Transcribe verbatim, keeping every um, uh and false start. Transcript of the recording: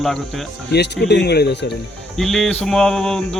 ಆಗುತ್ತೆ. ಎಷ್ಟು ಕುಟುಂಬಗಳಿದೆ ಸರ್ ಇಲ್ಲಿ? ಇಲ್ಲಿ ಸುಮಾರು ಒಂದು.